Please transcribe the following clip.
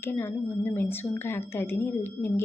ನಾನು ಒಂದು ಮೆಣಸಿನ್ಕಾಯಿ ಹಾಕ್ತಾಯಿದ್ದೀನಿ. ನಿಮಗೆ.